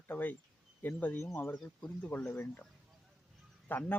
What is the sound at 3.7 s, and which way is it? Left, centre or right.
Speech, left.